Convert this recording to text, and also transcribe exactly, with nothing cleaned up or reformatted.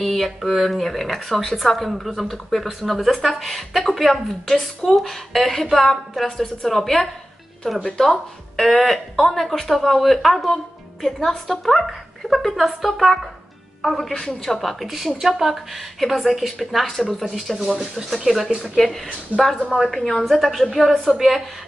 I jakby, nie wiem, jak są się całkiem brudzą, to kupuję po prostu nowy zestaw. Te kupiłam w Jysku, e, chyba teraz to jest to, co robię, to robię to. E, one kosztowały albo piętnastopak, chyba piętnastopak, albo dziesięciopak. Dziesięciopak chyba za jakieś piętnaście albo dwadzieścia złotych, coś takiego, jakieś takie bardzo małe pieniądze. Także biorę sobie.